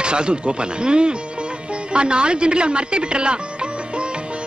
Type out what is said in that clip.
ಸಾಧು ಕೋಪನ? ಆ ನಾಲ್ಕು ಜನರಲ್ಲಿ ಅವ್ನು ಮರ್ತೇ ಬಿಟ್ರಲ್ಲ.